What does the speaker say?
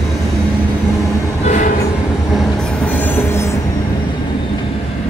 (no speech)